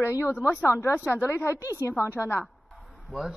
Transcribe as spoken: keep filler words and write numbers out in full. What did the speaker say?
人用，怎么想着选择了一台 B 型房车呢？我。